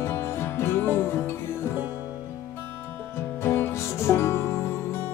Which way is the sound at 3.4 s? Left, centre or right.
Left.